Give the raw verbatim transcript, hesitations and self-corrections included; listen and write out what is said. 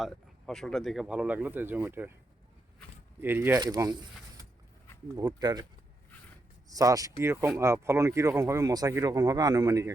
ফসলটা দেখে ভালো লাগলো। তো জমিটার এরিয়া এবং ভুট্টার চাষ কীরকম, ফলন কীরকম হবে, মশা কীরকম হবে আনুমানিক।